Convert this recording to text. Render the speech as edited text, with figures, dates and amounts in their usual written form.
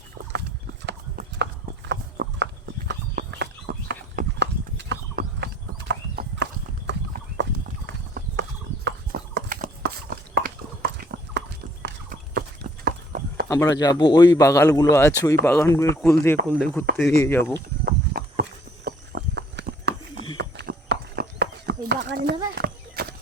আমরা যাব ওই বাগানগুলো আছে, ওই বাগানগুলোর কুল দিয়ে কুল দিয়ে ঘুরতে নিয়ে যাব। ওই বাগানে যাবে।